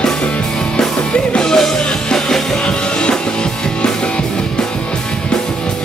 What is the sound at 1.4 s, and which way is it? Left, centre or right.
Music, centre.